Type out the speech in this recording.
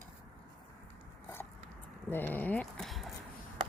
네.